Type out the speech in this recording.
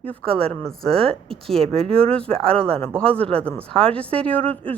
Yufkalarımızı ikiye bölüyoruz ve aralarına bu hazırladığımız harcı seriyoruz.